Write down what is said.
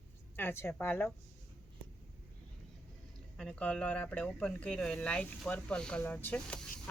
આ છે પાલવ અને કલર આપણે ઓપન કર્યો એ light purple colour છે.